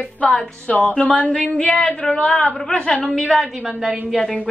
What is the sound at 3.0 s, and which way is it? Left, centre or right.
Speech, centre.